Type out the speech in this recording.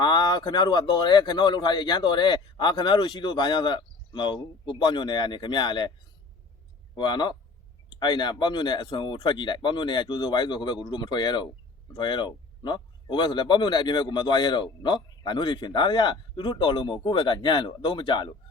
အာခင်ဗျားတို့ကတော်တယ်ခင်ဗျားတို့လှုပ်ထားရရမ်းတော်တယ်အာခင်ဗျားတို့ရှိလို့ဘာညာဆိုမဟုတ်ဘူး။ကိုပေါက်ညွန့်နေကနေခင်ဗျားကလည်းဟိုဟာနော်အဲ့နာပေါက်ညွန့်နေအစွန်ကိုထွက်ကြည့်လိုက်ပေါက်ညွန့်နေကကြိုးစိုးပါဆိုဟိုဘက်ကိုတို့မထွက်ရဲတော့ဘူးမထွက်ရဲတော့ဘူးနော်ဟိုဘက်ဆိုလည်းပေါက်ညွန့်နေအပြင်ဘက်ကိုမသွားရဲတော့ဘူးနော်ဒါမျိုးတွေဖြစ်ဒါတွေကသူတို့တော်လို့မဟုတ်ကိုယ့်ဘက်ကညံ့လို့အသုံးမကျလို့။